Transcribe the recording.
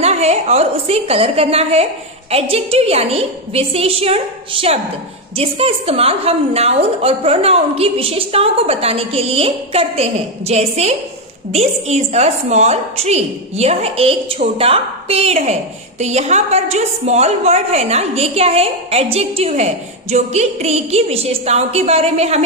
है और उसे कलर करना है। एडजेक्टिव यानी विशेषण शब्द, जिसका इस्तेमाल हम नाउन और प्रोनाउन की विशेषताओं को बताने के लिए करते हैं। जैसे this is a small tree, यह एक छोटा पेड़ है। तो यहाँ पर जो स्मॉल वर्ड है ना, ये क्या है? एडजेक्टिव है, जो कि ट्री की विशेषताओं के बारे में हमें।